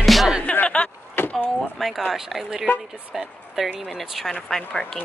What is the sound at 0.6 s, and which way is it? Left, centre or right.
Vehicle, left.